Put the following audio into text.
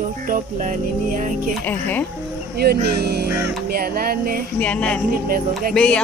Top na nini yake. Hiyo ni 800. 800. Lakini tunaweza ongea Bei ya.